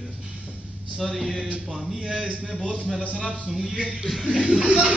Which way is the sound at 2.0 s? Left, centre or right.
Right.